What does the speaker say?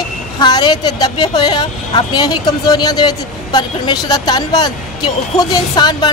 ہارے تے دبے ہوئے آ اپنیاں ہی کمزوریاں دے وچ، پر پرمیشر دا دھنواد کہ اوہ خود انسان بن۔